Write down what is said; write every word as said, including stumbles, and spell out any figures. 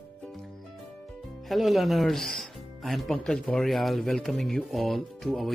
Hello learners, I am Pankaj Bhauryal welcoming you all to our